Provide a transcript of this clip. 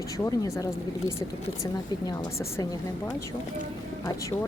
Чорні зараз 2200, тобто ціна піднялася. Синіх не бачу, а чорні.